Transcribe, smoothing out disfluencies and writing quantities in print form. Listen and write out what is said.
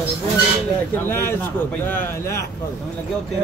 لكن لا أذكر، لا أحفظ.